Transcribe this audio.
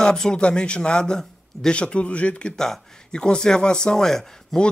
Absolutamente nada, deixa tudo do jeito que está. E conservação é muda.